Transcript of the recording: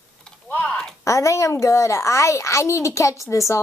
Why? I think I'm good. I need to catch this all.